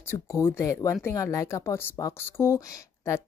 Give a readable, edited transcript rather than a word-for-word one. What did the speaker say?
To go there. One thing I like about Spark School that